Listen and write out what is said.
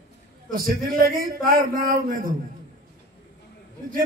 ତ ସେଥିର୍ ଲାଗି ତାର ନାଁ ଆଉ ନାଇଁ ଧରୁ। ଯେ।